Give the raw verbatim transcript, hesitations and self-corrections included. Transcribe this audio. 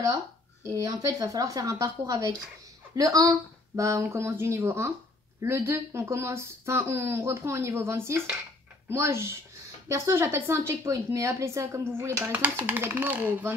Voilà. Et en fait, il va falloir faire un parcours avec. Le un, bah on commence du niveau un. Le deux, on commence, enfin on reprend au niveau vingt-six. Moi, je... perso, j'appelle ça un checkpoint, mais appelez ça comme vous voulez. Par exemple, si vous êtes mort au vingt.